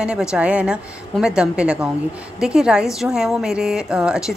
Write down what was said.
मैंने बचाया है ना वो मैं दम पे लगाऊंगी। देखिए राइस जो है वो मेरे अच्छे।